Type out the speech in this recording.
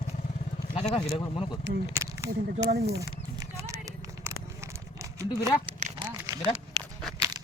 না দেখা হয়েছিল একবার মনে কর। এখানটা জল আনি নিয়ে। কিন্তু বিরা, হ্যাঁ বিরা।